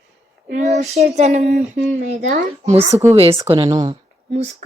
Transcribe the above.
మోషే తన ముఖం మీద ముసుగు వేసుకొనెను. ముసుగు.